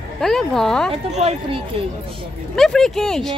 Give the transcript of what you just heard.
Talaga? Ito po ay free cage. May free cage?